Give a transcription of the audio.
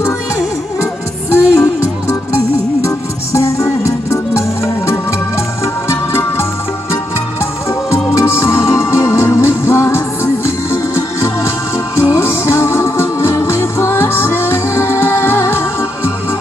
也随你相。多少蝶儿为花死，多少风儿为花生。